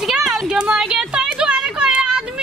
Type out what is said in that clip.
गेल गे my गे, ताहि दुआरे कोई आदमी।